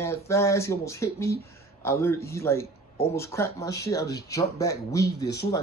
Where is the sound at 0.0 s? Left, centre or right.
Centre.